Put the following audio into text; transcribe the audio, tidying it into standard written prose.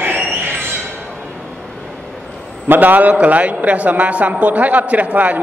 មកដល់កន្លែងព្រះសម្មាសម្ពុទ្ធហើយអត់ជ្រះថ្លា។